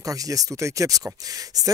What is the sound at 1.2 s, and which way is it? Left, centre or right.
Speech, right.